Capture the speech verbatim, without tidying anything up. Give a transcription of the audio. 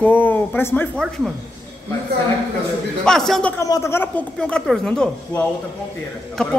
Ficou, parece mais forte, mano. Mas será que Ah, você andou com a moto agora há pouco, o peão quatorze, não andou? Com a outra ponteira. Com a